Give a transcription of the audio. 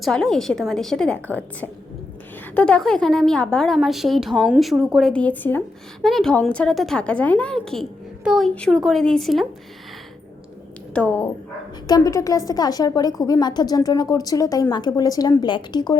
চলো এসে তোমাদের সাথে দেখা হচ্ছে। তো দেখো এখানে আমি আবার আমার সেই ঢং শুরু করে দিয়েছিলাম, মানে ঢং ছাড়া তো থাকা যায় না আর কি, তো ওই শুরু করে দিয়েছিলাম। তো কম্পিউটার ক্লাস থেকে আসার পরে খুবই মাথার যন্ত্রণা করছিল, তাই মাকে বলেছিলাম ব্ল্যাক টি করে।